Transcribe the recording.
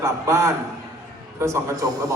กลับบ้าน เพื่อส่องกระจกแล้วบอก